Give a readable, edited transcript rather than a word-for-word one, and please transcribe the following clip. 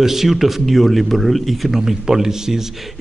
Pursuit of neoliberal economic policies.